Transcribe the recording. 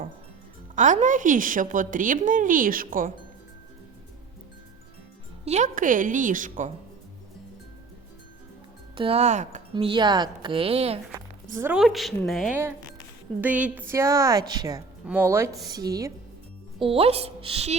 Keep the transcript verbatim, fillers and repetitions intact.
А навіщо потрібне ліжко? Яке ліжко? Так, м'яке, зручне, дитяче. Молодці. Ось ще.